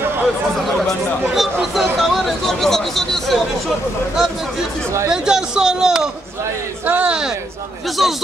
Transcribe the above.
Puissance awere ezopesa biso nyonso na petit solo. Biso.